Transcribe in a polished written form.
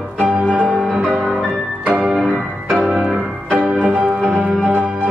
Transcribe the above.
(no speech)